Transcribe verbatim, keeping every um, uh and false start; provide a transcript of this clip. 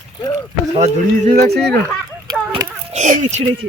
সারা জড়িয়ে লাগছে কি? ছিঁড়েছি।